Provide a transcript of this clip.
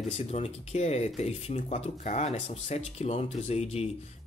Desse drone aqui, que ele filma em 4K, né? São 7 km aí de